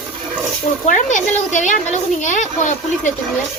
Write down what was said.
உங்களுக்கு குழம்பு எந்த அளவுக்கு தேவையோ அந்த அளவுக்கு நீங்கள் புளி சேர்த்துக்குங்க.